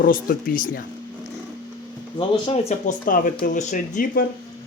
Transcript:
Просто пісня. Залишається поставити лише діпер.